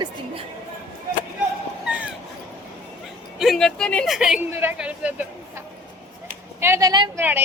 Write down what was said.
ನಂಗೆ ಗೊತ್ತು ನೀನು ಹೆಂಗ್ ದೂರ ಕಳ್ಸೋದು ಅಂತ. ಹೇಳ್ದಲ್ಲ ನೋಡ.